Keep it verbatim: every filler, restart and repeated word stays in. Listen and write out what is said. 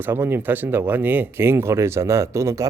사모님 타신다고 하니 개인 거래자나 또는 카페.